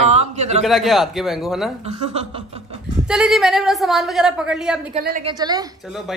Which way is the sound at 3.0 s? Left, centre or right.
Centre.